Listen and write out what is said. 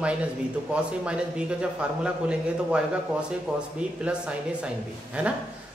Minus B. तो cos A minus B का जब फार्मूला खोलेंगे तो वो आएगा cos A cos B plus sine A sine B, है ना।